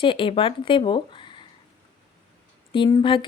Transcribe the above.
এবার দেব 3 ভাগের।